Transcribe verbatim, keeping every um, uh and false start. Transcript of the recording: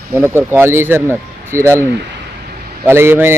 మొన్న ఒకరు కాల్ చేశారు నాకు చీరాల నుండి. వాళ్ళు ఏమైనా.